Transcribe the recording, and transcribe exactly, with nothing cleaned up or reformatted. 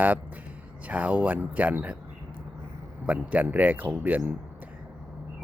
บ เช้าวันจันทร์ครับ วันจันทร์แรกของเดือน